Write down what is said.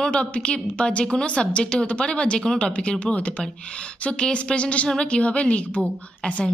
টপিকে বা যে কোনো সাবজেক্টে হতে পারে বা যে কোনো টপিকের উপর হতে পারে। So case presentation আমরা কীভাবে লিখবো অ্যাসাইনমেন্ট।